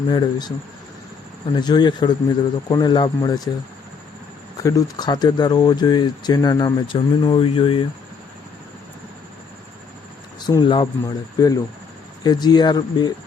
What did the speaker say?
મેળવીશું અને જોઈએ ખેડૂત મિત્રો, તો કોને લાભ મળે છે? ખેડૂત ખાતેદાર હોવો જોઈએ, જેના નામે જમીન હોવી જોઈએ. શું લાભ મળે? પેલું એજીઆર 2.